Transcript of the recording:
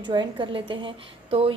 Join कर लेते हैं। तो।